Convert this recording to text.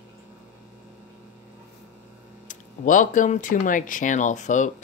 Welcome to my channel, folks.